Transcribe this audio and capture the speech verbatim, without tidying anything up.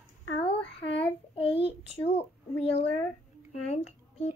I'll have a two-wheeler and.